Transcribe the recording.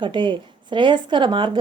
ఒక్కటే. శ్రేయస్కర మార్గ.